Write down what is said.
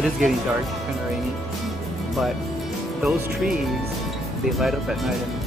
It is getting dark, kind of rainy, but those trees, they light up at night and